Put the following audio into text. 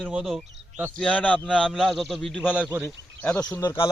মধু তার চেহারাটা আপনার, আমরা যত বিউটি পার্লার করি এত সুন্দর কালার।